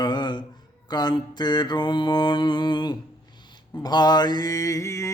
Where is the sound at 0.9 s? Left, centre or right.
Left.